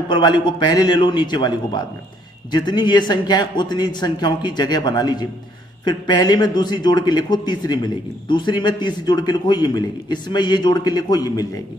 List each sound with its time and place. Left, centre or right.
0.1 s a man's voice: centre